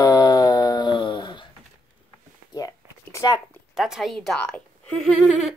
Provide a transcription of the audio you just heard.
Yeah, exactly. That's how you die.